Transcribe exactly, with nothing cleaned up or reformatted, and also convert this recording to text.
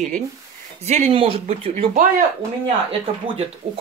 Зелень. Зелень может быть любая. У меня это будет укроп.